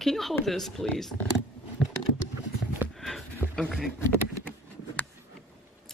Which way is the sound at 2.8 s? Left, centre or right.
Right.